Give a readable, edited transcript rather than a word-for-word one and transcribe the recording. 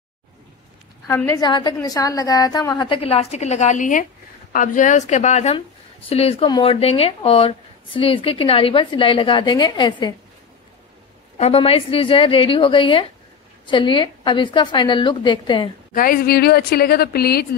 हमने जहाँ तक निशान लगाया था वहाँ तक इलास्टिक लगा ली है। अब जो है उसके बाद हम स्लीव्स को मोड़ देंगे और स्लीव्स के किनारे पर सिलाई लगा देंगे ऐसे। अब हमारी स्लीव जो है रेडी हो गई है। चलिए अब इसका फाइनल लुक देखते हैं। गाइस वीडियो अच्छी लगे तो प्लीज।